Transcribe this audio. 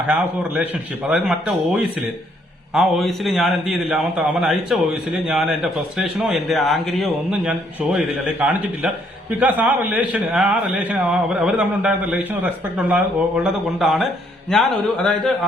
Have for relationship. അതായത് മറ്റേ വോയിസിൽ, ആ വോയിസിൽ ഞാൻ എന്ത് ചെയ്തില്ല, അവൻ അയച്ച വോയിസിൽ ഞാൻ എന്റെ ഫ്രസ്ട്രേഷനോ എന്റെ ആംഗ്രിയോ ഒന്നും ഞാൻ ഷോ ചെയ്തില്ല, അല്ലെങ്കിൽ കാണിച്ചിട്ടില്ല. Because ആ റിലേഷൻ അവർ തമ്മിലുണ്ടായിരുന്ന റിലേഷൻ റെസ്പെക്ട് ഉള്ളത് കൊണ്ടാണ് ഞാനൊരു, അതായത്.